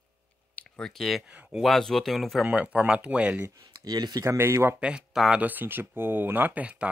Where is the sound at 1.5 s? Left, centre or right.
Centre.